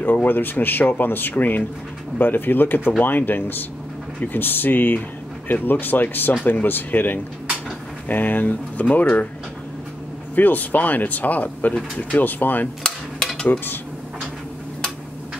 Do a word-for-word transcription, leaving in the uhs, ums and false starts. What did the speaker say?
Or whether it's gonna show up on the screen, but if you look at the windings, you can see it looks like something was hitting, and the motor feels fine. It's hot, but it, it feels fine. Oops.